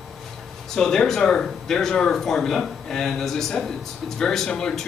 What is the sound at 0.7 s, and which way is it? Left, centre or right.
Speech, centre.